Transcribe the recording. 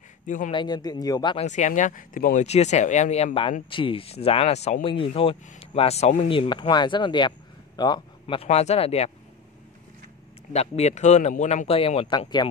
Nhưng hôm nay nhân tiện nhiều bác đang xem nhá, thì mọi người chia sẻ với em thì em bán chỉ giá là 60.000 thôi. Và 60.000 mặt hoa rất là đẹp. Đó, mặt hoa rất là đẹp. Đặc biệt hơn là mua 5 cây em còn tặng kèm.